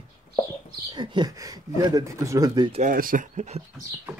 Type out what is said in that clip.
Я да ти тужос дийча аша.